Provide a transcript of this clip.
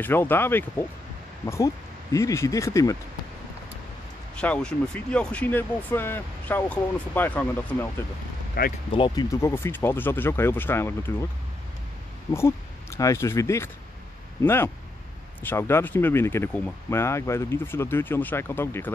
Is wel daar weer kapot. Maar goed, hier is hij dichtgetimmerd. Zouden ze mijn video gezien hebben of zouden gewoon een voorbijganger dat gemeld hebben? Kijk, er loopt hier natuurlijk ook een fietspad, dus dat is ook heel waarschijnlijk natuurlijk. Maar goed, hij is dus weer dicht. Nou, dan zou ik daar dus niet meer binnen kunnen komen. Maar ja, ik weet ook niet of ze dat deurtje aan de zijkant ook dicht.